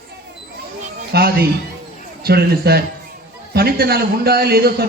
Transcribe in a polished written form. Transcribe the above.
అది చూడండి సార్, పనితనాలు ఉండాలి లేదో సార్.